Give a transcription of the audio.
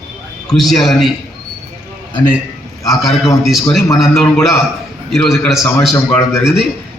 కృషి చేయాలని అనే ఆ కార్యక్రమం తీసుకొని మనందరం కూడా ఈరోజు ఇక్కడ సమావేశం కావడం జరిగింది.